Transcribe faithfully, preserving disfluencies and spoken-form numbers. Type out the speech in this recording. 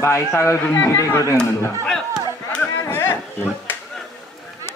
भाइ सागर गुरुङजीले गर्दै हुनुहुन्छ।